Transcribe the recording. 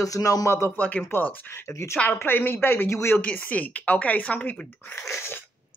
No motherfucking fucks. If you try to play me, baby, you will get sick. Okay? Some people.